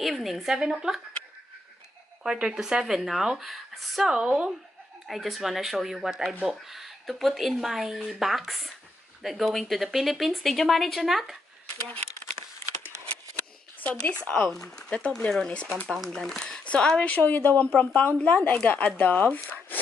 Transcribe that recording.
Evening, 7 o'clock. 6:45 now. So, I just want to show you what I bought to put in my box that going to the Philippines. Did you manage, anak? Yeah. So this, oh, the Toblerone is from Poundland. So I will show you the one from Poundland. I got a Dove.